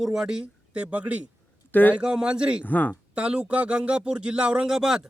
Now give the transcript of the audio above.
कुरवाडी ते बगडी, वायगाव मांजरी, तालुका गंगापूर, जिल्हा औरंगाबाद.